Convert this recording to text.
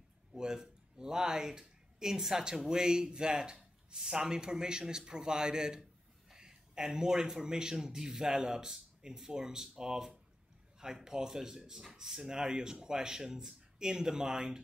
with light in such a way that some information is provided and more information develops in forms of hypotheses, scenarios, questions in the mind.